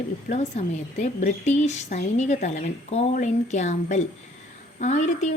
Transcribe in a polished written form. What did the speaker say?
വിപ്ലവ സമയത്തെ ബ്രിട്ടീഷ് സൈനിക തലവൻ കോളിൻ ക്യാമ്പൽ.